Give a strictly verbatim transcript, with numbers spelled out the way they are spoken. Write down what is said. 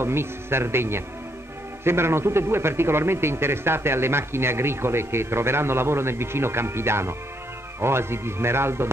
Miss Sardegna. Sembrano tutte e due particolarmente interessate alle macchine agricole che troveranno lavoro nel vicino Campidano, oasi di smeraldo.